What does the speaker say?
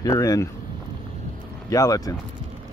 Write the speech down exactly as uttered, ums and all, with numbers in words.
Here in Gallatin.